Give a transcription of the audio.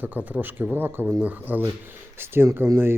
Така трошки в раковинах, але стінка в неї.